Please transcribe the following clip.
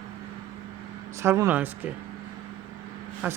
ছাড়বো না আজকে।